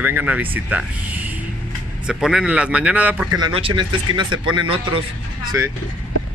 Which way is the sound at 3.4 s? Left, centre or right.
Centre.